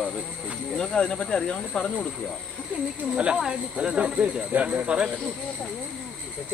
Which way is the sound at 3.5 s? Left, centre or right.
Right.